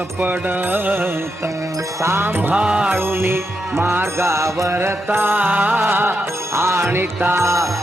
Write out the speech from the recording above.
पडता. सांभाळून मार्गावरता आणिता.